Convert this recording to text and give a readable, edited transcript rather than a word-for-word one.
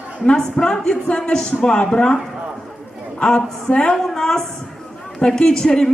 Насправді це не швабра, а це у нас такий чарівний.